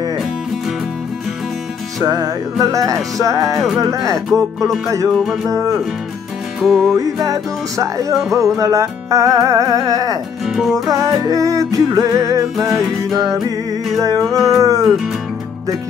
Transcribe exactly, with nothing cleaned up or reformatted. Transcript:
さよならさよなら心かよわぬ恋などさよなら、こらえきれない涙よ。でき。